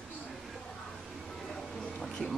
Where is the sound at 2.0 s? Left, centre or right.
Centre.